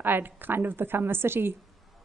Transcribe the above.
I'd kind of become a city.